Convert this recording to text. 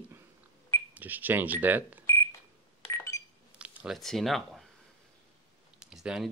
Just change that. Let's see now. Is there any